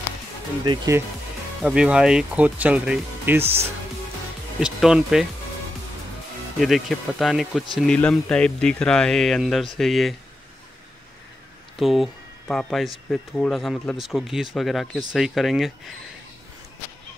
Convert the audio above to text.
देखिए अभी भाई खोद चल रही इस स्टोन पे। ये देखिए पता नहीं कुछ नीलम टाइप दिख रहा है अंदर से ये। तो पापा इस पे थोड़ा सा मतलब इसको घीस वगैरह के सही करेंगे।